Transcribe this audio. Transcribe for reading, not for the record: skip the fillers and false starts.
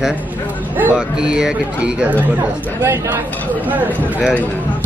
ہے۔ باقی یہ ہے کہ ٹھیک ہے، زبردست ہے، ویری نائس۔